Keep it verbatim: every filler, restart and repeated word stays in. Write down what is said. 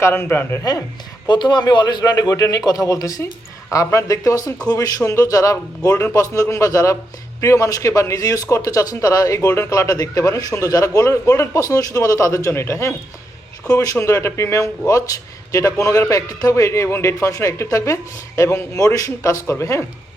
Current ব্র্যান্ডের। হ্যাঁ, প্রথমে আমি অলওয়েজ ব্র্যান্ডের ঘড়িটা নিয়ে কথা বলতেছি। আপনার দেখতে পাচ্ছেন খুবই সুন্দর। যারা গোল্ডেন পছন্দ করেন বা যারা প্রিয় মানুষকে বা নিজে ইউজ করতে চাচ্ছেন, তারা এই গোল্ডেন কালারটা দেখতে পারেন, সুন্দর। যারা গোল্ডেন গোল্ডেন পছন্দ শুধুমাত্র তাদের জন্য এটা। হ্যাঁ, খুবই সুন্দর একটা প্রিমিয়াম ওয়াচ, যেটা ক্রোনোগ্রাফ অ্যাক্টিভ থাকবে এবং date function active থাকবে এবং মডিউলেশন কাজ করবে। হ্যাঁ।